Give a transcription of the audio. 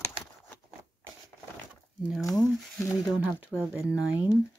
No, we don't have 12 and 9.